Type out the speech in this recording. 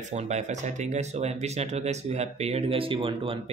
Phone Wi-Fi setting guys. So which network guys you have paired guys, you want to unpair.